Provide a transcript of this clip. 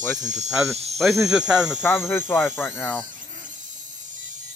Layson's just having the time of his life right now.